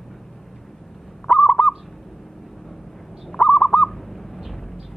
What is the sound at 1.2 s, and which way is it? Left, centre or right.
Owl, left.